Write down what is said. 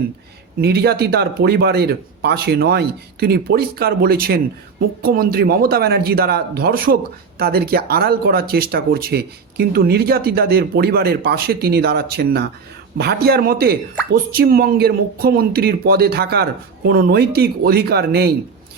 নির্যাতিতার পরিবারের পাশে নয়। তিনি পরিষ্কার বলেছেন, মুখ্যমন্ত্রী মমতা ব্যানার্জি দ্বারা ধর্ষক তাদেরকে আড়াল করার চেষ্টা করছে, কিন্তু নির্যাতিতাদের পরিবারের পাশে তিনি দাঁড়াচ্ছেন না। ভাটিয়ার মতে, পশ্চিমবঙ্গের মুখ্যমন্ত্রীর পদে থাকার কোনো নৈতিক অধিকার নেই।